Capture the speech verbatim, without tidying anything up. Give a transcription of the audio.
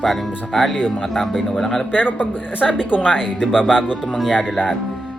Sparring mo sa kalye, yung mga tambay na walang alam. Pero pag, sabi ko nga eh, 'di ba, bago ito mangyari lahat,